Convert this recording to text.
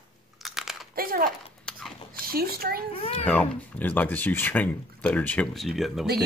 These are like shoestrings? Yeah, it's like the shoestring potato chips you get in those.